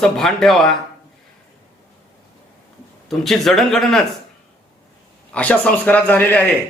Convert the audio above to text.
भान ठेवा, तुमची जडणघडणच अशा संस्कारात झालेली आहे.